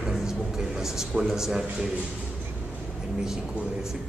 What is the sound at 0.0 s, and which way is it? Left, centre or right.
Music, centre.